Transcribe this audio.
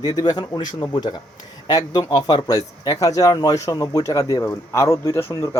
দিয়ে দিবে এখন 1990 টাকা, একদম অফার প্রাইস 1990 টাকা দিয়ে পাবেন। আরও দুইটা সুন্দর।